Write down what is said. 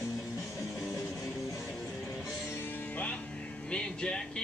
Well, me and Jackie.